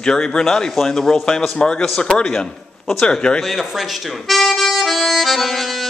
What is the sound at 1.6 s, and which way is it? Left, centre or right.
Mantra, left.